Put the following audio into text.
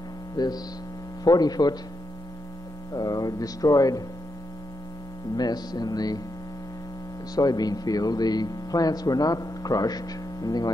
This 40-foot destroyed mess in the soybean field. The plants were not crushed, anything like.